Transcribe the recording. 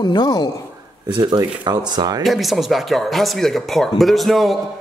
No. Is it like outside? It can't be someone's backyard. It has to be like a park. But there's no...